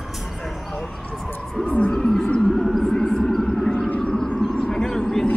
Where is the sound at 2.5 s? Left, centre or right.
Centre.